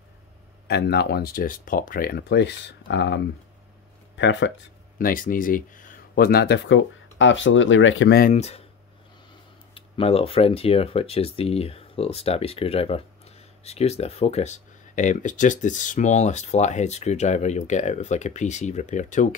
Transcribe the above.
And that one's just popped right into place. Perfect, nice and easy. Wasn't that difficult. Absolutely recommend my little friend here, which is the little Stabby screwdriver. Excuse the focus. It's just the smallest flathead screwdriver you'll get out of like a PC repair toolkit.